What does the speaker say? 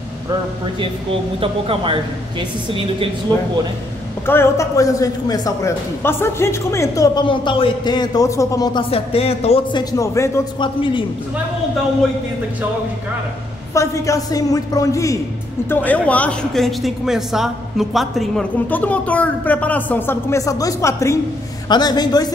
Porque ficou muita pouca margem. Porque esse cilindro que ele deslocou, né? O Cauê, outra coisa antes de a gente começar o projeto aqui. Bastante gente comentou pra montar 80, outros foram pra montar 70, outros 190, outros 4 milímetros. Você vai montar um 80 aqui já logo de cara? Vai ficar sem muito pra onde ir. Então eu acho que a gente tem que começar no quatrinho, mano. Como todo motor de preparação, sabe? Começar dois quatrinhos, aí nós vem dois.